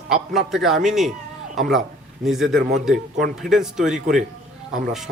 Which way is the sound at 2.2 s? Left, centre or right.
Centre.